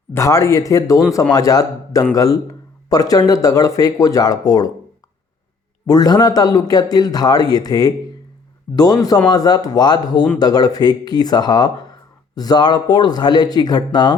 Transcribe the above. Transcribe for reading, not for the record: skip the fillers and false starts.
धाड येथे दोन समाजात दंगल, प्रचंड दगडफेक व जाळपोळ. बुलढाणा तालुक्यातील धाड येथे दोन समाजात वाद होऊन दगडफेकीसह जाळपोळ झाल्याची घटना.